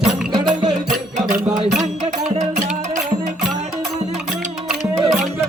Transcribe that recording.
சங்கடங்கள் தீர்க்க வந்தாய். வங்க கடல் மாதவனை பாடு மனமே. வங்க.